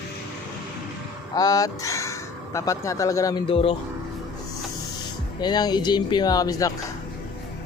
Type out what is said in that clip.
At tapat nga talaga ng Mindoro. Yan ang EJMP, mga kabisdak.